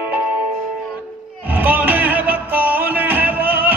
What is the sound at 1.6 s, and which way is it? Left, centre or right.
Music, right.